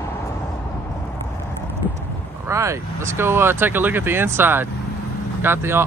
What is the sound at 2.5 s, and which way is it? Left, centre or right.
Speech, centre.